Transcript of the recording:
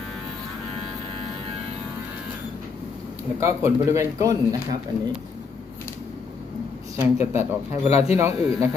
แล้วก็ขนบริเวณก้นนะครับ อันนี้ ช่างจะตัดออกให้เวลาที่น้องอึนะครั